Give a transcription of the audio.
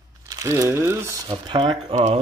Is a pack of